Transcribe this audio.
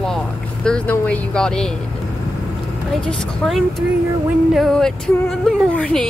Locked. There's no way you got in. I just climbed through your window at 2 in the morning.